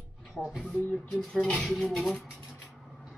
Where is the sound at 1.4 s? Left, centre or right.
Centre.